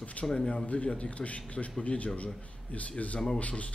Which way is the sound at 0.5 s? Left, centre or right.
Left.